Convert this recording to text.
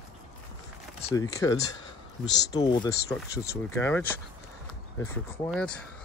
So you could restore this structure to a garage if required.